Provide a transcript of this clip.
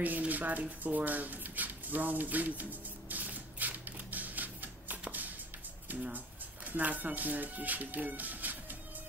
Anybody for wrong reasons. You know, it's not something that you should do.